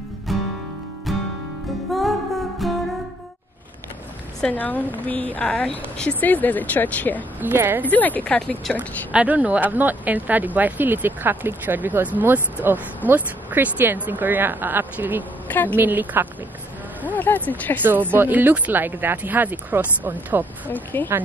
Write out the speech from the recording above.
So now we are, she says there's a church here. Yes. Is it like a Catholic church? I don't know. I've not entered it, but I feel it's a Catholic church because most Christians in Korea are actually Catholic. Mainly Catholics. Oh, that's interesting. But it looks like that. It has a cross on top. Okay. And